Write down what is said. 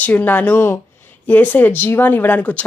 ఉన్నాను. యేసయ్య జీవాన్ని ఇవ్వడానికి వచ్చాడు.